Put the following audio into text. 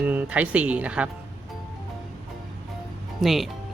Type C นะครับ นี่